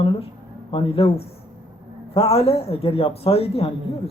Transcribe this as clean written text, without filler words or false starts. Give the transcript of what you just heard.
Hani lev feale eğer yapsaydı hani diyoruz.